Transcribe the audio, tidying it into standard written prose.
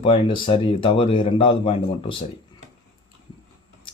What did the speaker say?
Point சரி, தவறு. ரெண்டாவது பாயிண்ட் மட்டும் சரி.